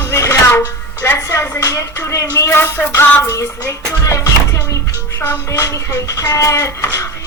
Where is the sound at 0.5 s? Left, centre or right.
Left.